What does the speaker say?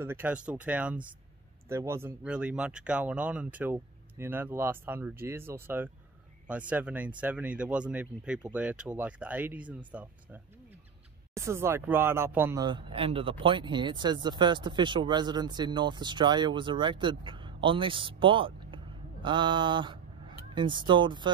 The coastal towns, there wasn't really much going on until, you know, the last 100 years or so. Like 1770, there wasn't even people there till like the 80s and stuff. So. This is like right up on the end of the point here. It says the first official residence in North Australia was erected on this spot. Installed.